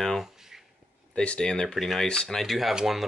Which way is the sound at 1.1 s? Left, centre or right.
Left.